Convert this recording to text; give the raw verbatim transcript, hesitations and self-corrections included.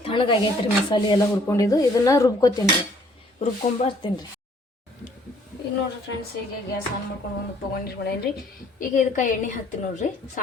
ತಣ್ಣಗಾಗೈತೆ ರೀ ಮಸಾಲೆ ಎಲ್ಲ ಹುರ್ಕೊಂಡಿದ್ದು. ಇದನ್ನು ರುಬ್ಕೋತೀನಿ ರೀ, ರುಬ್ಕೊಂಬರ್ತೀನಿ ರೀ. ಈಗ ನೋಡ್ರಿ ಫ್ರೆಂಡ್ಸ್, ಈಗ ಗ್ಯಾಸ್ ಆನ್ ಮಾಡ್ಕೊಂಡು ಒಂದು ತೊಗೊಂಡು ಇಟ್ಕೊಂಡೇನಿ ರೀ. ಈಗ ಇದಕ್ಕೆ ಎಣ್ಣೆ ಹಾಕ್ತೀನಿ ನೋಡ್ರಿ.